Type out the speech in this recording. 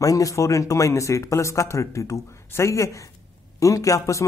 -4 into -8 plus का 32, सही है। इनके आपस में।